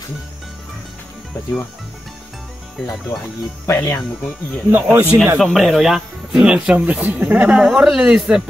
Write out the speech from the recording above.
Pues iba las dos allí peleando con y el, sin No, hoy sin el sombrero ya, sin el sombrero. Sí, mi amor, le dice.